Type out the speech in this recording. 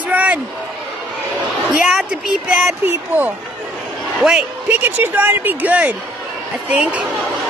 Run! We have to beat bad people. Wait, Pikachu's going to be good, I think.